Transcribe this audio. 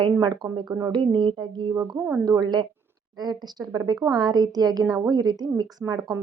Grind ಮಾಡ್ಕೊಬೇಕು. ನೋಡಿ, ನೀಟಾಗಿ ಇವಾಗ ಒಂದು ಒಳ್ಳೆ ಟೆಕ್ಸ್ಚರ್ ಬರಬೇಕು. ಆ ರೀತಿಯಾಗಿ ನಾವು ಈ ರೀತಿ ಮಿಕ್ಸ್ ಮಾಡ್ಕೊಬೇಕು.